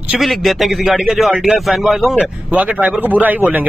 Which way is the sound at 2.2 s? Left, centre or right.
Centre.